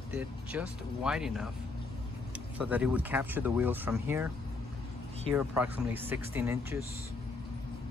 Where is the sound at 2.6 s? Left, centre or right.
Centre.